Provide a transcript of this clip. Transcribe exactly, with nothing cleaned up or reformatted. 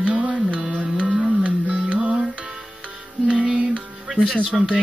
No, no one will remember your name. Princess from.